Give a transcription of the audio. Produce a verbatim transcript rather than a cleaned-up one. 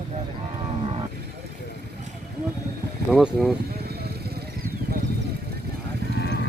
నమస్తే నమస్తే.